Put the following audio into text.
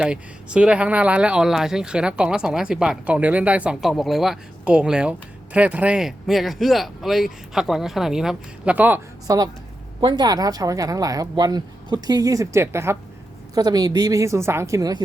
ซื้อได้ทั้งหน้าร้านและออนไลน์เช่นเคยนะครับกล่องละ250 บาท กล่องเดียวเล่นได้ 2 กล่องบอกเลยว่าโกงแล้วแท้ๆไม่อยากจะเชื่ออะไรหักหลังกันขนาดนี้นะครับ แล้วก็สำหรับแวนการ์ดนะครับชาวแวนการ์ดทั้งหลายครับวันพุธที่ 27 นะครับ ก็จะมี DBT 03-1และ